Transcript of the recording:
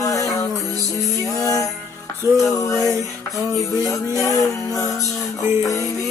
So way, oh baby, baby.